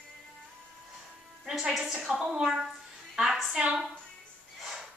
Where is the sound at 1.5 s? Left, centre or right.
Centre.